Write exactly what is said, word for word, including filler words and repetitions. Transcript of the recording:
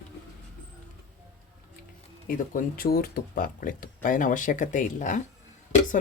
ಇದಕ್ಕೊಂಚೂರು ತುಪ್ಪ ಹಾಕ್ಕೊಳ್ಳಿ. ತುಪ್ಪ ಏನು ಅವಶ್ಯಕತೆ ಇಲ್ಲ.